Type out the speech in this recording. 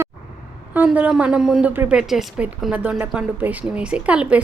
అందులో మనం ముందు ప్రిపేర్ చేసి పెట్టుకున్న దొండపండు పేస్ట్ని వేసి కలిపేసి.